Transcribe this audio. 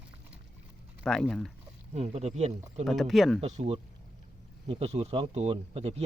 ปลาอีหยังนะ ปลาตะเพียนตัวหนึ่ง ปลาตะเพียน ปลาสูตร นี่ปลาสูตรสองตัว ปลาตะเพียน